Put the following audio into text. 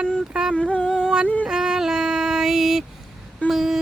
พร่ำหวนอาลัย เมื